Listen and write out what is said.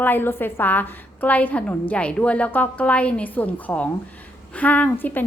ล้รถไฟฟ้า ใกล้ถนนใหญ่ด้วย แล้วก็ใกล้ในส่วนของ ห้างที่เป็น